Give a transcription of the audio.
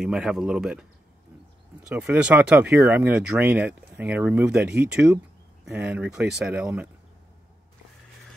You might have a little bit. So for this hot tub here, I'm going to drain it. I'm going to remove that heat tube and replace that element.